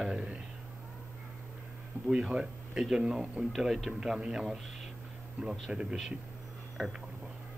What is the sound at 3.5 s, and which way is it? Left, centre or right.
Speech, centre.